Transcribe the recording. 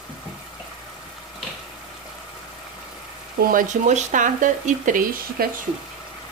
Uma de mostarda e 3 de ketchup.